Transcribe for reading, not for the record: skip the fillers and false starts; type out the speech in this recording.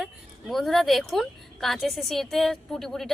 বন্ধুরা দেখুন, কাঁচের শিশিতে টুটি ফুটিটা।